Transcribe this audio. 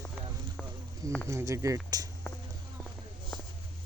এই যে গেট।